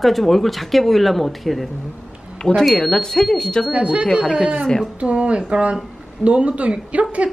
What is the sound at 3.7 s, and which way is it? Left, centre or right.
Speech, right.